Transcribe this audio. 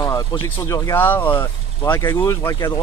Projection du regard, braque à gauche, braque à droite.